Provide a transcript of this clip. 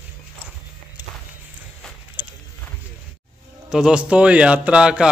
तो दोस्तों यात्रा का।